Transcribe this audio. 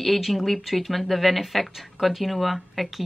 Aging Lip Treatment da Veneffect continua aqui.